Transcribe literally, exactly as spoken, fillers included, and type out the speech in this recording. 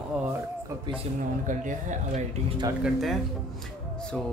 और पीसी हमने ऑन कर लिया है, अब एडिटिंग स्टार्ट करते हैं। सो।